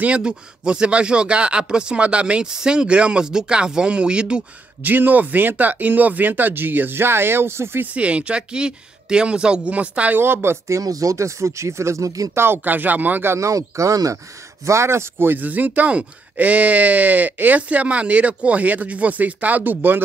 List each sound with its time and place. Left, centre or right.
0.0 s speech: centre
4.8 s speech: right
7.8 s speech: centre
10.1 s speech: right
10.8 s speech: right
12.4 s speech: right
13.4 s speech: right